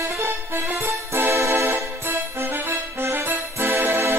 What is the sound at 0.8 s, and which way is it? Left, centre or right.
Music, right.